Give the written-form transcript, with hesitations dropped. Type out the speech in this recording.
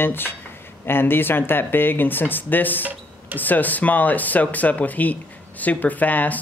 Inch, and these aren't that big, and since this is so small, it soaks up with heat super fast.